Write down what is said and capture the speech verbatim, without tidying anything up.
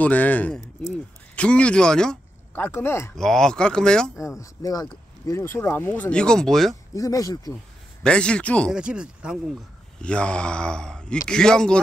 네. 네, 이게 증류주 아니요? 깔끔해. 아, 깔끔해요? 예, 내가 요즘 술을 안 먹어서. 이건 뭐예요? 이거 매실주. 매실주? 내가 집에서 담근 거. 이야, 이 귀한 거.